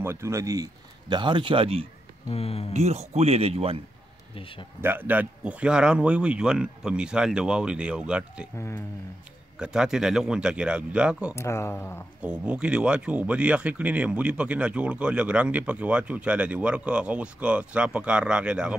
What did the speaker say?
حکومتونه دي، د هر چا دي، ډیر ښکلی دی ژوند. دا هوښیاران وایي ژوند په مثال د واورې د یو ګټ دی. که تا ته د لږ غونته کې را جدا کړ او اوبو کې دې واچو، اوبه دې یخې کړې، نیمبو دې پکې نه جوړ کړ، لږ رنګ دې پکې واچو، چاله دې ورکړ، هغه وڅکه، ستا په کار راغی، د هغه.